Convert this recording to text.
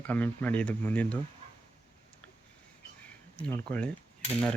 Comment ಮಾಡಿ. ಇದು ಮುಂದಿಂದು ನೋಡ್ಕೊಳ್ಳಿ ಇದನ್ನು.